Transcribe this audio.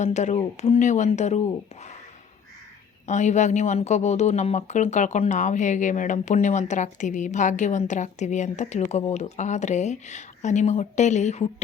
ಪುಣ್ಯವಂತರು. ಇವಾಗ ನೀವು ಅನ್ಕೋಬೋದು, ನಮ್ಮ ಮಕ್ಕಳನ್ನ ಕಳ್ಕೊಂಡು ನಾವು ಹೇಗೆ ಮೇಡಮ್ ಪುಣ್ಯವಂತರಾಗ್ತೀವಿ, ಭಾಗ್ಯವಂತರಾಗ್ತೀವಿ ಅಂತ ತಿಳ್ಕೊಬೋದು. ಆದರೆ ನಿಮ್ಮ ಹೊಟ್ಟೆಯಲ್ಲಿ ಹುಟ್ಟಿ.